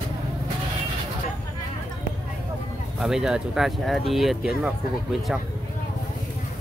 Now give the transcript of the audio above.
Và bây giờ chúng ta sẽ đi tiến vào khu vực bên trong.